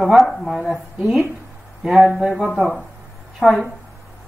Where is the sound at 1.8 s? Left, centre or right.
Centre.